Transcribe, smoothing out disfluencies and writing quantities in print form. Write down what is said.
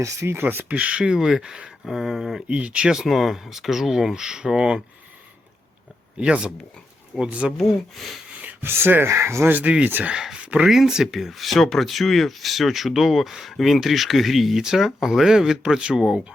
Світла, спішили. І чесно скажу вам, що я забув. От забув. Все, значить, дивіться, в принципі, все працює, все чудово. Він трішки гріється, але відпрацював.